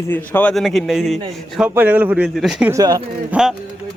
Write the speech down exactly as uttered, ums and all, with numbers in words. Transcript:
সবার জন্য কিনে আইছি, সব পয়সাগুলো ফুরিয়ে ফেলছি। হ্যাঁ।